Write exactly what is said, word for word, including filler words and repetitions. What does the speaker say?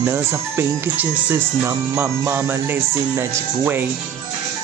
Nurse I think it just is not my mama lazy magic way.